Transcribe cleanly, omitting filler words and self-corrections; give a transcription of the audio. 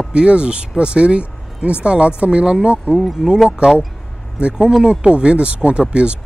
Pesos para serem instalados também lá no local, né? Como eu não estou vendo esses contrapesos.